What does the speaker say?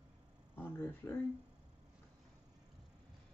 Andre Fleury.